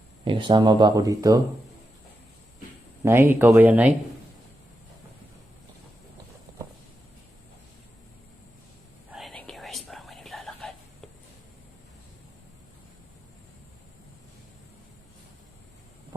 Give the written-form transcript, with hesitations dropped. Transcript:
May kasama ba ako dito? Nay, ikaw ba yan, Nay? Narinig niyo guys, parang may naglalakad.